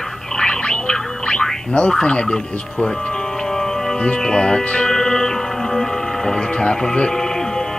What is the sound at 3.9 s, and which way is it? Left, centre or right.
Speech, left.